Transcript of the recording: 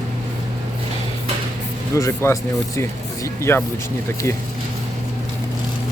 Дуже класні оці яблучні такі.